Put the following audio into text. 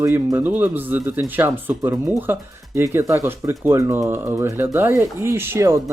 Своїм минулим, з дитинчам Супермуха, яке також прикольно виглядає. І ще одна.